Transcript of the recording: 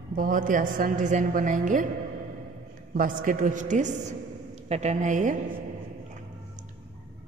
बहुत ही आसान डिज़ाइन बनाएंगे। Basket web stitch pattern है ये।